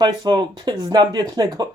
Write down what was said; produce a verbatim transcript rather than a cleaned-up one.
Państwo, znam biednego.